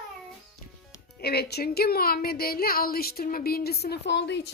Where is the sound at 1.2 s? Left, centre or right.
Left.